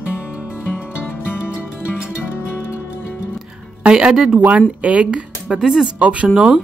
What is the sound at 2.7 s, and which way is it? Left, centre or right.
Music, left.